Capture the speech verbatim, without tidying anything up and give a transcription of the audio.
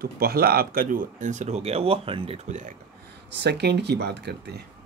तो पहला आपका जो आंसर हो गया वो हंड्रेड हो जाएगा। सेकेंड की बात करते हैं।